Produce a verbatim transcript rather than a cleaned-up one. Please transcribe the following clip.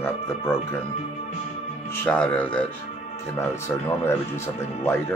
Up the broken shadow that came out. So normally I would do something lighter.